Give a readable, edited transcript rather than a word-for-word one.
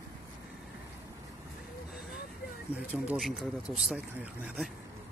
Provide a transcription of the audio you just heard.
Но ведь он должен когда-то устать, наверное, да?